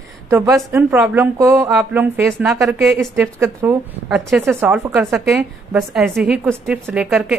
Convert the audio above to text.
तो बस उन प्रॉब्लम को आप लोग फेस ना करके इस टिप्स के थ्रू अच्छे से सॉल्व कर सकें। बस ऐसी ही कुछ टिप्स लेकर के।